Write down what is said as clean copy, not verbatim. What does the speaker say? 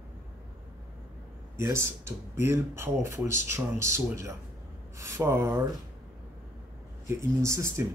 Yes, to build powerful, strong soldier for your immune system.